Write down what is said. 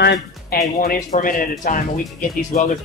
And 1 inch per minute at a time, and we can get these welders.